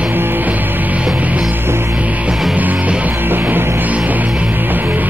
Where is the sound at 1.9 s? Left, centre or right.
Right.